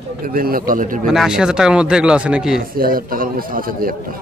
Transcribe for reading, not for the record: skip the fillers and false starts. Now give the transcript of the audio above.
বিভিন্ন কোয়ালিটির। মানে 80,000 টাকার মধ্যে এগুলো আছে নাকি? 80,000 টাকার মধ্যে আছে দুই একটা।